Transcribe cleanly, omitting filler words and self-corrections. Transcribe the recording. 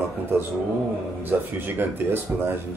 Na Conta Azul, um desafio gigantesco, né? A gente